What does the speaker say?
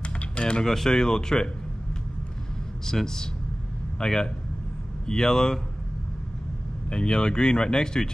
And I'm going to show you a little trick. Since I got yellow and yellow green right next to each